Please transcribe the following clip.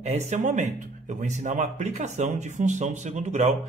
Esse é o momento. Eu vou ensinar uma aplicação de função do segundo grau.